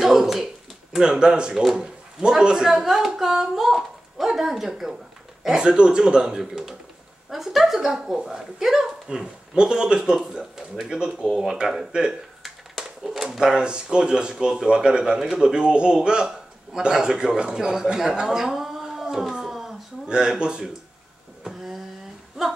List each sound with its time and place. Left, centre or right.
0.0 s a sound: centre
0.9 s speech: centre
20.1 s speech: centre
22.4 s speech: centre